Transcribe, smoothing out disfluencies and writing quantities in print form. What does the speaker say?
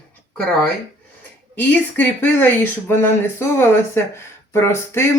Край. І скріпила її, щоб вона не совалася, простим.